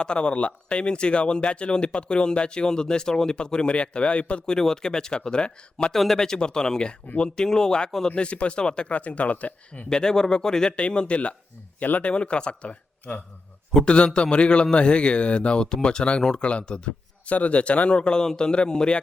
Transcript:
ಆ ಥರ ಬರಲ್ಲ. ಟೈಮಿಂಗ್ಸ್ ಈಗ ಒಂದು ಬ್ಯಾಚಲ್ಲಿ ಒಂದು 20 ಕುರಿ, ಒಂದು ಬ್ಯಾಚಿಗೆ ಒಂದು 15 ತೊಳಗೆ ಒಂದು 20 ಕುರಿ ಮರಿ ಆಗ್ತವೆ. ಆ 20 ಕುರಿ ಒತ್ತಿಗೆ ಬ್ಯಾಚ್ಗೆ ಹಾಕಿದ್ರೆ ಮತ್ತೆ ಒಂದೇ ಬ್ಯಾಚಿಗೆ ಬರ್ತವೆ ನಮಗೆ. ಒಂದು ತಿಂಗಳು ಹಾಕಿ ಒಂದು 15 20 ಮತ್ತೆ ಕ್ರಾಸಿಂಗ್ ತಾಳುತ್ತೆ. ಬೆದೆಗೆ ಬರಬೇಕು ಅಂದ್ರೆ ಇದೇ ಟೈಮ್ ಅಂತಿಲ್ಲ, ಎಲ್ಲ ಟೈಮಲ್ಲೂ ಕ್ರಾಸ್ ಆಗ್ತವೆ. ಹುಟ್ಟಿದಂತ ಮರಿಗಳನ್ನ ಹೇಗೆ ನಾವು ತುಂಬಾ ಚೆನ್ನಾಗಿ ನೋಡ್ಕೊಳ್ಳೋ. ಸರ್, ಚೆನ್ನಾಗಿ ನೋಡ್ಕೊಳ್ಳೋದು ಅಂತಂದ್ರೆ ಮರಿ.